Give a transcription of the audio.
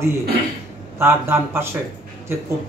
দিয়ে তার ডান পাশে যে কোপ।